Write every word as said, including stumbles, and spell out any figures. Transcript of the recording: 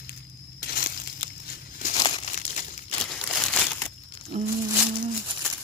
อืม